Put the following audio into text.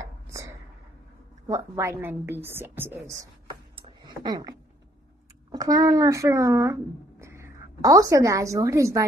What vitamin B6 is. Anyway. Also, guys, what is vitamin